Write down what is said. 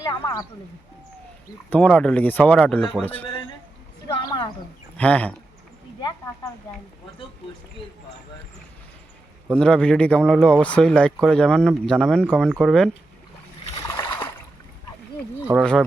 আমার আটলে। তোমার আটলে কি? সবার আটলে পড়েছে। শুধু আমার আটলে। হ্যাঁ হ্যাঁ। তুই দেখ, কাকার যায় না। বন্ধুরা, ভিডিওটি কেমন লাগলো অবশ্যই লাইক করে জানাবেন, কমেন্ট করবেন। আপনারা সবাই।